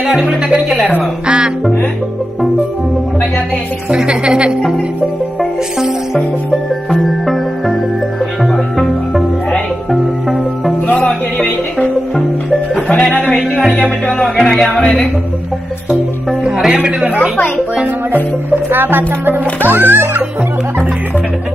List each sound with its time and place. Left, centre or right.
0.0 s speech: centre
3.9 s speech: centre
6.9 s music: centre
12.8 s music: centre
13.8 s speech: centre
16.4 s speech: centre
18.1 s a child's voice: right